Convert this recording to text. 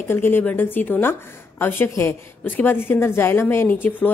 के लिए bundle sheath होना आवश्यक है। उसके बाद इसके अंदर जाइलम है, नीचे फ्लो।